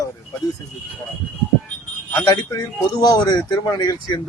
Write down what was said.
அவர் பதிவு செஞ்சு போனார். அந்த அடிப்படையில் பொதுவாக ஒரு திருமண நிகழ்ச்சி.